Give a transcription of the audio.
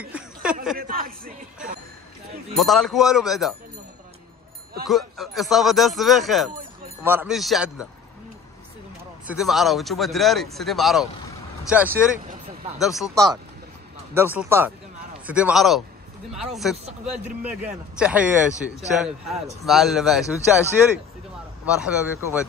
ما طرا لك والو بعدا؟ اصابه دازت بخير. مرحبا. منين شي عندنا؟ سيدي معروف. نتوما الدراري سيدي معروف. انت عشيري درب سلطان، درب سلطان، سيدي معروف. سيدي معروف مستقبل درماكانه. تحياتي. بحالو. معلم عايش. وانت عشيري مرحبا بكم.